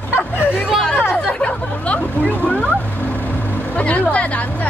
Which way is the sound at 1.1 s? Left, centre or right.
Centre.